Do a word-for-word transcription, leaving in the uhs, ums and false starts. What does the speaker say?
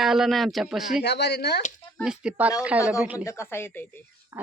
आला नाही आमच्यापाशी. ह्या बारीनं नुसती पात खायला भेटली. कसा येतंय ते.